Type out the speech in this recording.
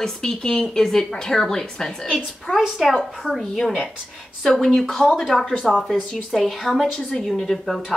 Speaking, is it terribly expensive? It's priced out per unit. So when you call the doctor's office, you say, how much is a unit of Botox?